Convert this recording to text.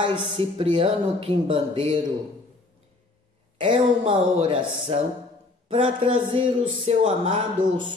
Cipriano Quimbandeiro. É uma oração para trazer o seu amado ou